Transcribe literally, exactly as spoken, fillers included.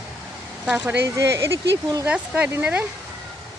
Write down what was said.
তারপরে এই যে এটা কি ফুল গাছ কয়দিনের?